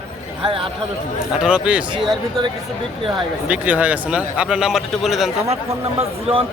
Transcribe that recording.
ভাই, 18 piece. 18 piece. এর ভিতরে কিছু বিক্রি হয়ে গেছে। বিক্রি হয়ে গেছে না? আপনার নাম্বারটা একটু বলে দেন তো। আমার ফোন নাম্বার 01।